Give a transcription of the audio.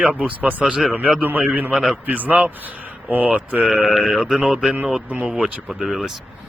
Я був з пасажиром. Я думаю, він мене впізнав. От, один одному в очі подивились.